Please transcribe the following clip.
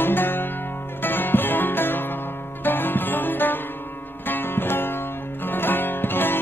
(no speech)